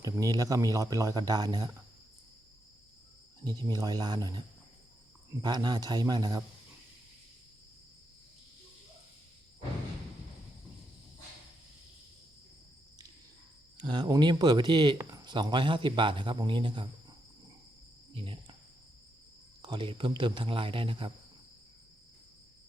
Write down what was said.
แบบนี้แล้วก็มีรอยเป็นรอยกระดานนะฮะ อันนี้จะมีรอยลานหน่อยนะ พระน่าใช้มากนะครับ องค์นี้เปิดไปที่ 250 บาทนะครับ องค์นี้นะครับ นี่นะ ขอรายละเอียดเพิ่มเติมทางไลน์ได้นะครับ